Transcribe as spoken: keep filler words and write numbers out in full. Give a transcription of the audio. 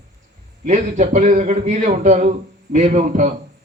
లేదు చెప్పలేదు అక్కడ మీరే ఉంటారు, మేమే ఉంటాం.